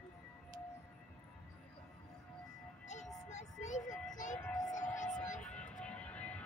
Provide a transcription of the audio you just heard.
It's my favourite play because it has my.